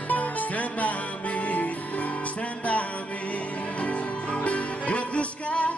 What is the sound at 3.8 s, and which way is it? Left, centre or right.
Music, left.